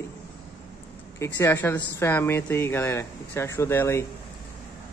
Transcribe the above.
O que que você achou dessas ferramentas aí, galera? O que que você achou dela aí?